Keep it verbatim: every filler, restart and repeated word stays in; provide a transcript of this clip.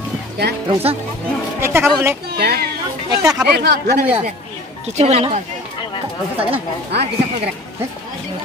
Rongsa? একটা খাবো বলে, একটা খাবো বলে। কিচ্ছু হবে না। Rongsa থাকে না? হ্যাঁ, bisa।